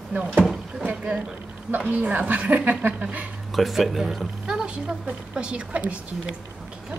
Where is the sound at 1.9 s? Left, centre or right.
Right.